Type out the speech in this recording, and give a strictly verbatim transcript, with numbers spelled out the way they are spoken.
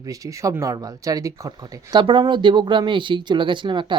বৃষ্টি সব নর্মাল, চারিদিক খটখটে। তারপর আমরা দেবগ্রামে এসেই চলে গেছিলাম একটা।